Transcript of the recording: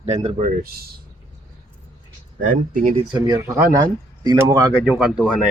Then reverse. Then, tingin dito sa mirror sa kanan. Tingnan mo kaagad yung kantuhan na.